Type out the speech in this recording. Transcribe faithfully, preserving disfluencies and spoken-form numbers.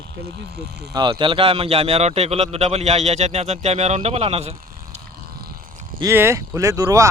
त्याला तीच भेटते. हो, त्याला काय मग या मेरावर टेकवलं डबल या याच्यात न्यायचं आणि त्या मेरावर डबल आणायचं. ये फुले दुर्वा.